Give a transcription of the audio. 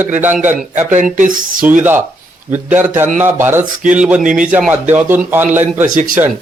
क्रीडांगण, apprentice सुविधा, विद्यार्थ्यांना Bharat skill व निमीच्या माध्यमातून ऑनलाईन प्रशिक्षण.